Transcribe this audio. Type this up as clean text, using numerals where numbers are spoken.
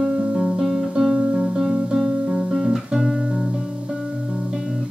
(no speech)